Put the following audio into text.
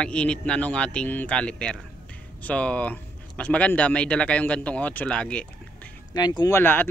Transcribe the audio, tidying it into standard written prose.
Init na nung ating caliper. So mas maganda may dala kayong gantong 8 lagi. Ngayon kung wala, at